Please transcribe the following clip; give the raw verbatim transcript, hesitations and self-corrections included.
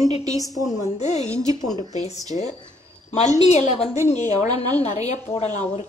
ரெண்டு டீஸ்பூன் வந்து இஞ்சி பூண்டு பேஸ்ட்டு. மல்லி இலை வந்து நீங்கள் எவ்வளோ நாள் நிறைய போடலாம். ஒரு